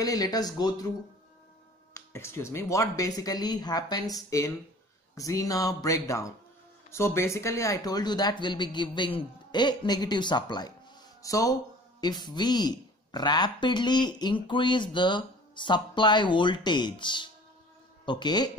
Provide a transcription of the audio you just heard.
Let us go through, excuse me, what basically happens in Zener breakdown. So basically I told you that we'll be giving a negative supply. So if we rapidly increase the supply voltage, okay,